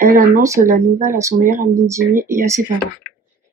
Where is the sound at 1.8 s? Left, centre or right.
Centre.